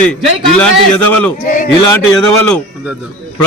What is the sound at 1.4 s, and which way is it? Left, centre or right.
Speech, left.